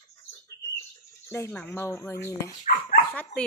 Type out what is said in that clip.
Đây mảng màu mọi người nhìn này, sát tiền.